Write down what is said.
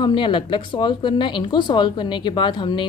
हमने अलग अलग सॉल्व करना है। इनको सॉल्व करने के बाद हमने।